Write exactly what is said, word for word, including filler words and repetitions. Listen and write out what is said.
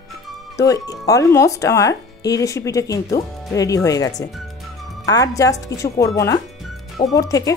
তো অলমোস্ট আমার এই রেসিপিটা কিন্তু রেডি হয়ে গেছে। আর জাস্ট কিছু করব না, ওপর থেকে।